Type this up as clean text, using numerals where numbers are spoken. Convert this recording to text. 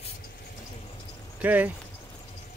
Okay.